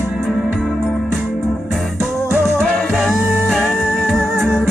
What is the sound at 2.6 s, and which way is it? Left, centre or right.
Music, centre.